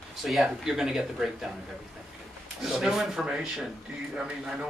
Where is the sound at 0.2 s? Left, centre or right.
Centre.